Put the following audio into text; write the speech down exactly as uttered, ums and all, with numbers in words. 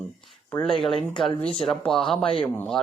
பிள்ளைகளின் கல்வி சிறப்பாக அமையும்.